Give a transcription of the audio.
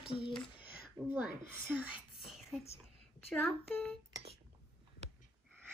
To use one. So let's see, let's drop it.